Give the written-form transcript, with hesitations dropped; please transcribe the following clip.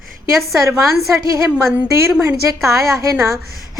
या सर्वांसाठी हे मंदिर म्हणजे काय आहे ना?